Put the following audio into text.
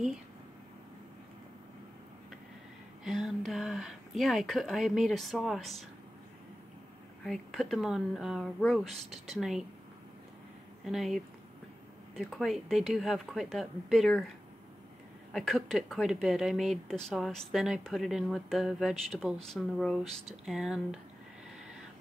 And yeah, I made a sauce. I put them on roast tonight, and they do have quite that bitter. I cooked it quite a bit. I made the sauce, then I put it in with the vegetables and the roast, and